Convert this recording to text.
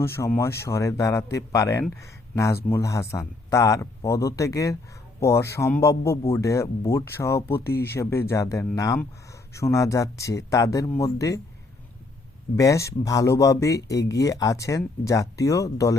সময় সরে দাঁড়াতে পারেন নাজমুল হাসান। তার পদত্যাগের পর সম্ভাব্য বোর্ড সভাপতি হিসেবে যাদের নাম শোনা যাচ্ছে, তাদের মধ্যে বেশ ভালোভাবে এগিয়ে আছেন জাতীয় দলের।